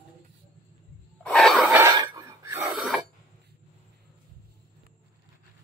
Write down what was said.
(no speech)